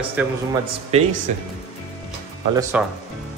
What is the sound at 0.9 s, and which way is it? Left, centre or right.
Speech, centre.